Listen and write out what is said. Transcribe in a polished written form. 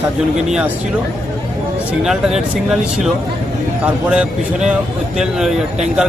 চারজনকে নিয়ে আসছিল, সিগন্যালটা রেড সিগন্যালই ছিল। তারপরে পিছনে ওই তেল ট্যাঙ্কার।